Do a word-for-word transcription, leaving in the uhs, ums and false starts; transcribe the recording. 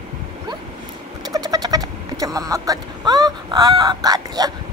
अच्छा मम्मा काट आ आ काट लिया।